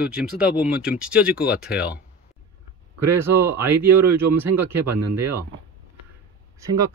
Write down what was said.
지금 쓰다 보면 좀 찢어질 것 같아요. 그래서 아이디어를 좀 생각해 봤는데요.